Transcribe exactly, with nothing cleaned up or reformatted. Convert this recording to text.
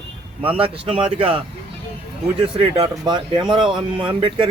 మందా Krishna Madiga పూజ్యశ్రీ doctor బా- భీమారావు అంబేద్కర్.